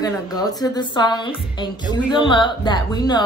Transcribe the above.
We're gonna go to the songs and cue them up that we know.